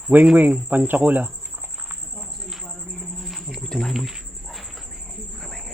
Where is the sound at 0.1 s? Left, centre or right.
Right.